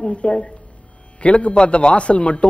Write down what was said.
Sir. கிழக்கு பார்த்த வாசல் மட்டும்.